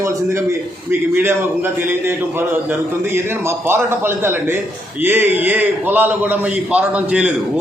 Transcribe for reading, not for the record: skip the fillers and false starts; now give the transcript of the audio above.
వలసిందిగా మీకు మీడియా ముఖంగా తెలియజేయడం జరుగుతుంది. ఎందుకంటే మా పోరాట ఫలితాలండి, ఏ ఏ కులాలు కూడా ఈ పోరాటం చేయలేదు.